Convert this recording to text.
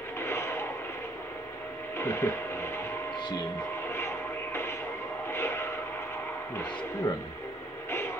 She is. Spearow.